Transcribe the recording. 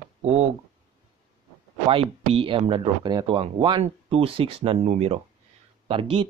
ug 5 PM na draw kani ato ang 126 na numero. Target.